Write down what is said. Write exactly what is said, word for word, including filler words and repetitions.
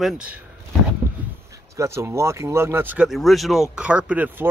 It's got some locking lug nuts. It's got the original carpeted floor.